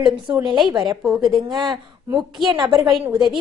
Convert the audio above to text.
சூழ்நிலை வரப்போகுதுங்க. முக்கிய நபர்களின் உதவி.